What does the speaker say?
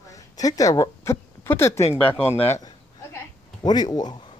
Take that, put that thing back on that. Okay. What do you?